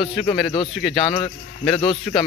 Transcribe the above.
दोस्तों को मेरे दोस्तों के जानवर, मेरे दोस्तों का।